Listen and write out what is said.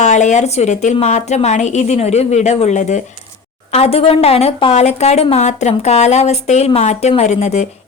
വാളയാർ ചുരത്തിൽ മാത്രമാണ് ഇതിനൊരു വിടവുള്ളത്. അതുകൊണ്ടാണ് പാലക്കാട് മാത്രം കാലാവസ്ഥയിൽ മാറ്റം വരുന്നത്.